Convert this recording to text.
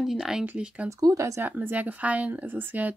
Ihn eigentlich ganz gut, also er hat mir sehr gefallen. Es ist jetzt